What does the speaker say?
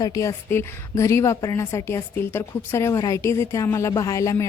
असतील, घरी वापरण्यासाठी असतील, तर खूप साऱ्या व्हरायटीज इथे आम्हाला पाहायला मिळाल्या.